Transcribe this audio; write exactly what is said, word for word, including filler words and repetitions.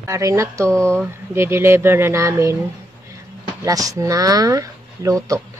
Ari na to, di-deliver na namin. Last na luto.